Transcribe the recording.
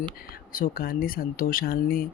సుఖాన్ని, సంతోషాల్ని.